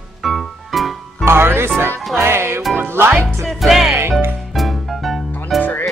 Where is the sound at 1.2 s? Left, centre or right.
Right.